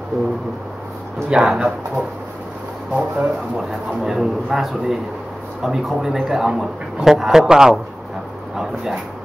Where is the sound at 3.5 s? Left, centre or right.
Centre.